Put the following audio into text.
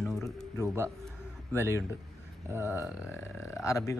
800 രൂപ വിലയുണ്ട്. അറബി.